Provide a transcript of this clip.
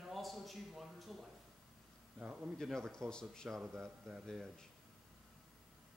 Also achieve longer tool life. Now, let me get another close-up shot of that edge.